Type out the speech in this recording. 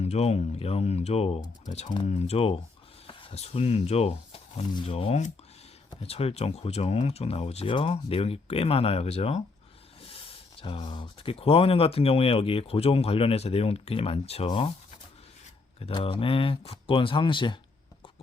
종, 영조, 정조, 순조, 헌종, 철종, 고종 쭉 나오지요. 내용이 꽤 많아요. 그죠? 자, 특히 고학년 같은 경우에 여기 고종 관련해서 내용 굉장히 많죠. 그 다음에 국권 상실.